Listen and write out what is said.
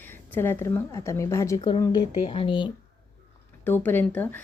चला तर मग आता मी भाजी करून घेते आणि तोपर्यंत.